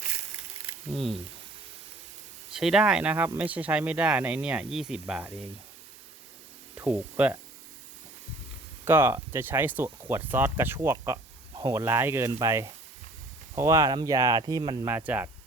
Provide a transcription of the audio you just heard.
นี่ ใช้ได้นะครับ ไม่ใช่ใช้ไม่ได้ในเนี่ย20 บาทเอง ถูกด้วย ก็จะใช้ขวดซอสกระชวกก็โหดร้ายเกินไป เพราะว่าน้ำยาที่มันมาจาก